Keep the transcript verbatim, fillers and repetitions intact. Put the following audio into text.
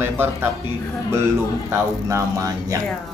Lebar tapi belum tahu namanya. Iya.